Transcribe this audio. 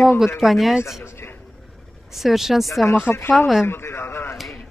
Могут понять совершенство Махабхавы.